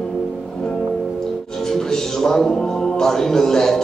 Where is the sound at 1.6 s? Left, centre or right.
Centre.